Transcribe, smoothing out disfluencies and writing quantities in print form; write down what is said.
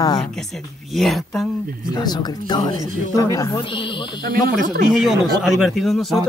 Y que se diviertan. Los suscriptores. No, por eso dije yo, a divertirnos nosotros.